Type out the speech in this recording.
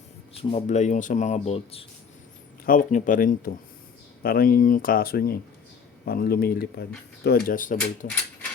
Sumablay yung sa mga bolts. Hawak nyo pa rin to. Parang yun yung kaso niya eh. Parang lumilipad. Ito adjustable to.